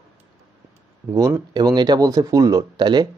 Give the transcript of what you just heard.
গুণ, এবং এটা বলছে ফুল লোড, তাহলে।